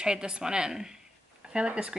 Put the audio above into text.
Trade this one in. I feel like the screen.